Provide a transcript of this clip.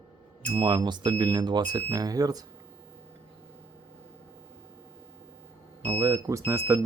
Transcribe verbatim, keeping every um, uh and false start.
Маємо стабільні двадцять мегагерц. Але якусь нестабільність.